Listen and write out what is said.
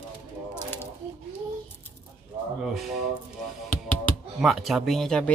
Mak, cabenya cabe.